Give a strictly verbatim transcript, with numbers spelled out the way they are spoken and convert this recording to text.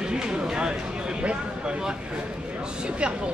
Super bon.